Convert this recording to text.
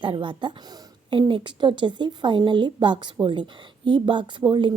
తర్వాత. And next వచ్చేసి finally box folding. ఈ బాక్స్ ఫోల్డింగ్.